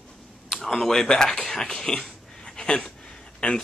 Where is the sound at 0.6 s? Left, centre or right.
Centre.